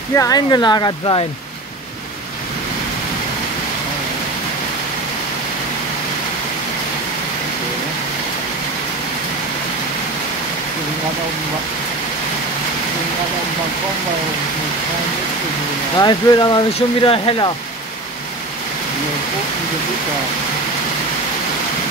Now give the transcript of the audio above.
Hier eingelagert sein. Wir sind gerade auf dem Balkon bei uns mit keinem Mitbewohner. Ja, es wird aber schon wieder heller. Wir gucken Gewitter.